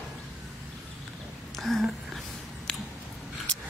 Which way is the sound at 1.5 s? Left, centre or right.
Centre.